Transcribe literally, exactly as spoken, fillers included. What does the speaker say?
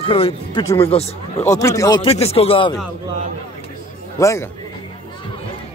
Krv i piču mu iz nosa. Od, priti, od pritiska u glavi. Da, u glavi. Gledaj ga.